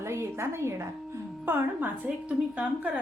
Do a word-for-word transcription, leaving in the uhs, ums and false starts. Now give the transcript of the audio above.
येता नाही येणार, पण माझं एक तुम्ही काम करा.